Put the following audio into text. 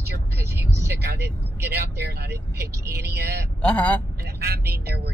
Year because he was sick, I didn't get out there and I didn't pick any up. Uh-huh. And I mean, there were